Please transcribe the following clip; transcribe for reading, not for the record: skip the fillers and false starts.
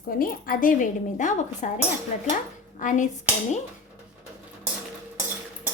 అదే వేడి మీద ఒకసారి అట్లట్లా అనేసుకొని.